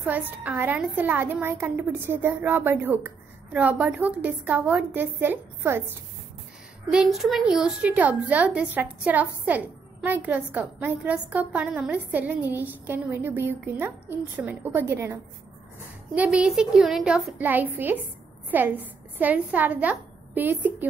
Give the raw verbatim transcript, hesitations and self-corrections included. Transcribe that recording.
First? ആരാണ് cell ആദ്യമായി കണ്ടുപിടിച്ചത്? Robert Hooke. Robert Hooke discovered the cell first. The instrument used to observe the structure of cell, microscope. മൈക്രോസ്കോപ്പാണ് നമ്മൾ cell നിരീക്ഷിക്കാൻ വേണ്ടി ഉപയോഗിക്കുന്ന ഇൻസ്ട്രുമെന്റ്, ഉപകരണം. The basic unit of life is cells. Cells are the basic.